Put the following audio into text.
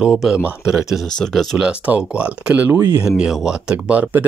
በማህበራዊ ትስስር ገጹ ላይ አስታውቋል። ክልሉ ይህን የህወሓት ተግባር።